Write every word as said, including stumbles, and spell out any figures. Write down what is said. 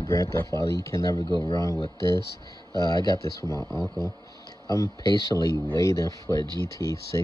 Grand Theft Auto, you can never go wrong with this. Uh, I got this from my uncle. I'm patiently waiting for G T A six.